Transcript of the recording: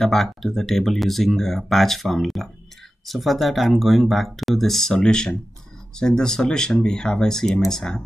Back to the table using a patch formula. So for that, I'm going back to this solution. So in the solution, we have a CMS app.